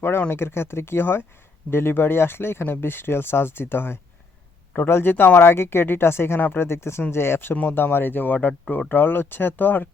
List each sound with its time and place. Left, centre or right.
0.3 s speech: left
7.5 s speech: left